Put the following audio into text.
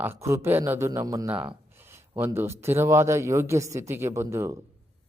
ಆ ಕೃಪೆ ಅನ್ನೋದು ನಮ್ಮನ್ನು ಒಂದು ಸ್ಥಿರವಾದ ಯೋಗ್ಯ ಸ್ಥಿತಿಗೆ ಬಂದು.